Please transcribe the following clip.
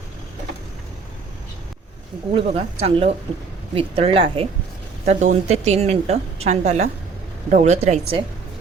गूळ बघा चांगलं वितळलं आहे. तर 2 ते 3 मिनटं छान त्याला ढवळत राहायचं आहे.